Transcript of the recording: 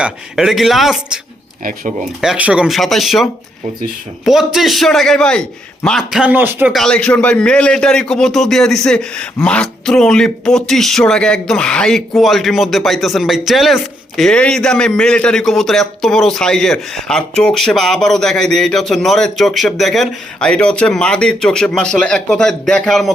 এটা কি লাস্ট? 100 কম। 100 কম, 2700। 2500। 2500 টাকায় ভাই, মাথা নষ্ট কালেকশন ভাই, মিলিটারি কবুতর দিয়ে দিছে মাত্র অনলি 2500 টাকা, একদম হাই কোয়ালিটির মধ্যে পাইতেছেন ভাই। চ্যালেঞ্জ, এই দামে মিলিটারি কবুতর এত বড় সাইজের। আর চোখ শেপ আবারও দেখাই দিই, এটা হচ্ছে নরের চোখ শেপ দেখেন, আর এটা হচ্ছে মাদির চোখ শেপ। মার্শাল্লাহ, এক কথায় দেখার মতো।